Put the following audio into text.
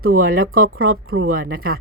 ตัวแล้วก็ครอบครัวนะคะ